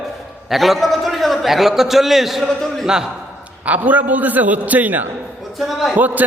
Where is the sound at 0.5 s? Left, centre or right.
Centre.